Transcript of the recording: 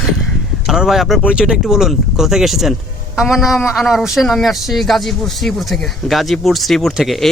আনোয়ার ভাই, আপনার পরিচয়টা একটু বলুন, কোথা থেকে এসেছেন? আমার নাম আনোয়ার হোসেন, আমি আসছি গাজীপুর শ্রীপুর থেকে। গাজীপুর শ্রীপুর থেকে।